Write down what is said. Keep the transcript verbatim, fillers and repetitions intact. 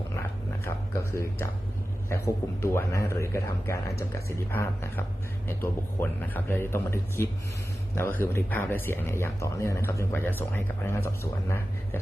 ของรัฐนะครับ ก็คือจับและควบคุมตัวนะหรือกระทำการอันจำกัดเสรีภาพนะครับ ในตัวบุคคลนะครับและจะต้องบันทึกคลิป แล้วก็คือบันทึกภาพและเสียงเนี่ยอย่างต่อเนื่องนะครับจนกว่าจะส่งให้กับพนักงานสอบสวนนะจะ